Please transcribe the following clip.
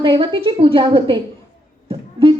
दैवतेची पूजा होते.